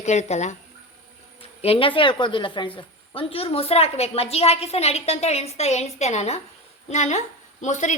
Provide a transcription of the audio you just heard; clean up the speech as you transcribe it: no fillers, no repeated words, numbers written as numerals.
ಕೇಳ್ತಲ್ಲ, ಎಣ್ಣೆ ಸಹ ಹೇಳ್ಕೊಳ್ಳೋದಿಲ್ಲ ಫ್ರೆಂಡ್ಸು. ಒಂಚೂರು ಮೊಸರು ಹಾಕಬೇಕು. ಮಜ್ಜಿಗೆ ಹಾಕಿ ಸಹ ನಡೀತಂತ ಎಣಿಸ್ತೆ ನಾನು ಮೊಸರು.